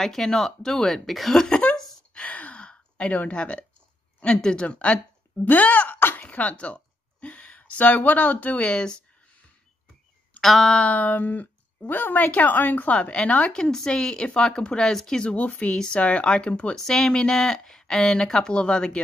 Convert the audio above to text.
I cannot do it because I don't have it. I can't talk. So what I'll do is, we'll make our own club, and I can see if I can put it as Kizza Woofie, so I can put Sam in it and a couple of other girls.